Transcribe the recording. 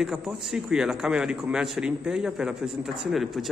Capozzi qui alla Camera di Commercio di Imperia per la presentazione del progetto.